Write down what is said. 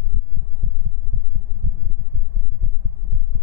(no speech)